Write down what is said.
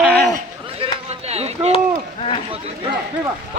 Group 2.